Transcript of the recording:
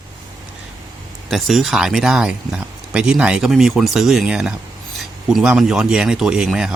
แต่ซื้อขายไม่ได้นะครับ ไปที่ไหนก็ไม่มีคนซื้ออย่างเงี้ยนะครับ คุณว่ามันย้อนแย้งในตัวเองไหมครับ